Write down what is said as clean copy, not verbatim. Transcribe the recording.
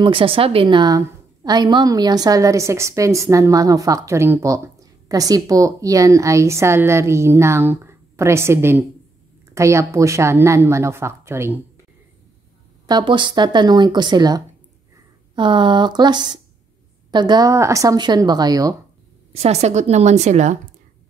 Magsasabi na, "Ay ma'am, yung salaries expense, non-manufacturing po. Kasi po yan ay salary ng president. Kaya po siya non-manufacturing." Tapos tatanungin ko sila, "Class, taga-Assumption ba kayo?" Sasagot naman sila,